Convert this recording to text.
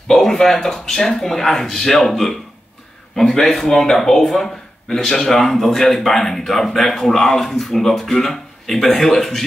Boven de 85% kom ik eigenlijk zelden. Want ik weet gewoon daarboven wil ik 6 aan, dat red ik bijna niet. Daar heb ik gewoon de aanleg niet voor om dat te kunnen. Ik ben heel explosief.